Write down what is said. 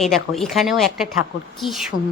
এই দেখো এখানেও একটা ঠাকুর, কি সুন্দর।